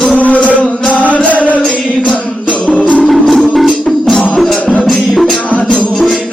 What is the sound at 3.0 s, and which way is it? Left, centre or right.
Music, centre.